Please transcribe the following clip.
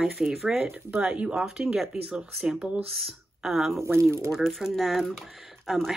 My favorite, but you often get these little samples when you order from them. I